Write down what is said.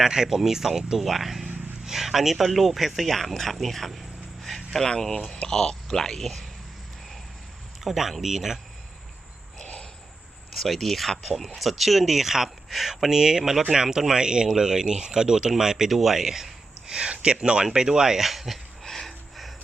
ไทยผมมี2ตัว อันนี้ต้นลูกเพชรสยามครับนี่ครับ กำลังออกไหล ก็ด่างดีนะ สวยดีครับผมสดชื่นดีครับ วันนี้มารดน้ำต้นไม้เองเลยนี่ ก็ดูต้นไม้ไปด้วย เก็บหนอนไปด้วย